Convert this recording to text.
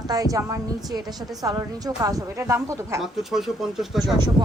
তাই জামার নিচে, এটার সাথে সালোয়ারের নিচেও কাজ হবে। এটার দাম কত ভাই? মাত্র 650 টাকা। 600।